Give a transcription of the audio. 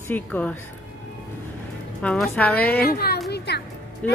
Chicos, vamos a ver.